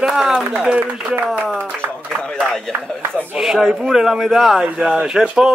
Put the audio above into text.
Grande Lucia! C'ho anche la medaglia. C'hai pure la medaglia, c'è il.